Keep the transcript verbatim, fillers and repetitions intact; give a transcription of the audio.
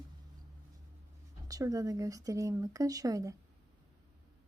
Şurada da göstereyim, bakın şöyle.